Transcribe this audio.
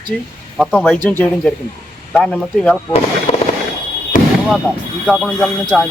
మొత్తం వైద్యం చేయడం జరిగింది. దాని నిమిత్తం ఈవేళ తర్వాత శ్రీకాకుళం జిల్లా నుంచి ఆయన.